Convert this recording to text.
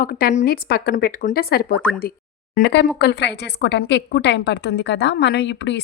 ఒక 10 మినిట్స్ పక్కన పెట్టుకుంటే సరిపోతుంది. బెండకాయ ముక్కలు ఫ్రై చేసుకోవడానికి ఎక్కువ టైం పడుతుంది కదా. మనం ఇప్పుడు ఈ